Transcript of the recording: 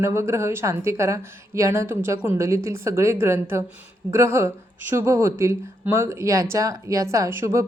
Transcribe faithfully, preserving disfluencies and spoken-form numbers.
नवग्रह शांती करा. यानं तुमच्या कुंडलीतील सगळे ग्रंथ ग्रह शुभ होतील. मग याच्या याचा शुभ.